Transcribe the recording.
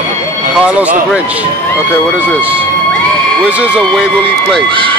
Carlos the Grinch. Okay, what is this? Wizards of Waverly Place.